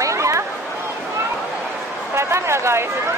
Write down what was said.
Ya. Kelihatan nggak guys? Itu.